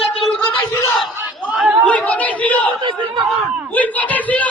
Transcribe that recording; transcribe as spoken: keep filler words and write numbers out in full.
ওই কোথায় ছিল? ওই কোথায় ছিল? ওই কোথায় ছিল?